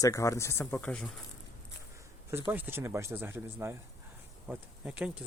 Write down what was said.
Як гарно, зараз вам покажу. Щось бачите чи не бачите, взагалі не знаю. От, м'якенькі.